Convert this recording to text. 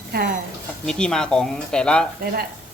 ค่ะ มีที่มาของแต่ละ แต่ละ